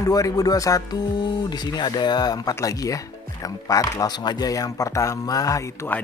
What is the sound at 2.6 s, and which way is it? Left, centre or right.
Speech, left.